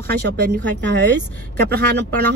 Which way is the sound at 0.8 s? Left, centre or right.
Right.